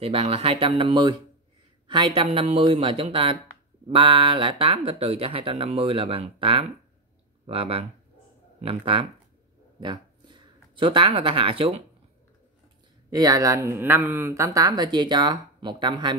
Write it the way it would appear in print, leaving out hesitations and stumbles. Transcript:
Thì bằng là 250. 250 mà chúng ta 308 ta trừ cho 250 là bằng 8 và bằng 58. Được. Số 8 là ta hạ xuống. Như vậy là 588 ta chia cho 120.